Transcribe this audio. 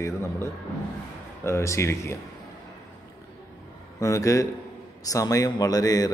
ചെയ്ത് നമ്മൾ ശീലിക്കുക. നിങ്ങൾക്ക് സമയം വളരെയേറെ.